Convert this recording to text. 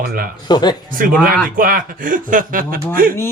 ละ ซื้อบนล่างดีกว่า บ่ นี่